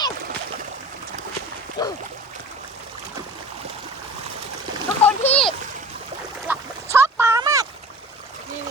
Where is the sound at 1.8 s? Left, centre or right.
Centre.